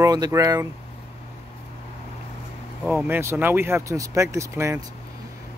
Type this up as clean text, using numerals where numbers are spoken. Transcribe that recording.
On the ground. Oh man, so now we have to inspect this plant.